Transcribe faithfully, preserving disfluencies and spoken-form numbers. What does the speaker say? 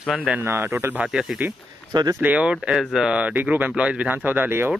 One, then uh, total Bhatia City. So this layout is uh, D Group employees Vidhan Soudha layout.